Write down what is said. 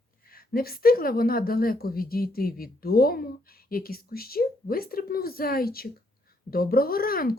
Не встигла вона далеко відійти від дому, як із кущів вистрибнув зайчик. Доброго ранку!